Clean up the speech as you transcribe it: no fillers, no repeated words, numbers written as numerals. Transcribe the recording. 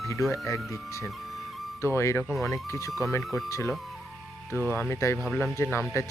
Video এক দিচ্ছেন। তো এরকম অনেক কিছু কমেন্ট করছিল। তো আমি তাই ভাবলাম যে নামটা